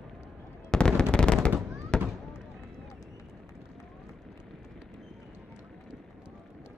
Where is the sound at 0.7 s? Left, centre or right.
Centre.